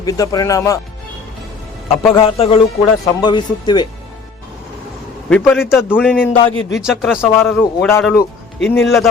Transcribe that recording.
ಬಿದ್ದ ಪರಿಣಾಮ ಅಪಘಾತಗಳು ಕೂಡ ಸಂಭವಿಸುತ್ತಿವೆ. ವಿಪರೀತ ಧೂಳಿನಿಂದಾಗಿ ದ್ವಿಚಕ್ರ ಸವಾರರು ಓಡಾಡಲು ಇನ್ನಿಲ್ಲದ.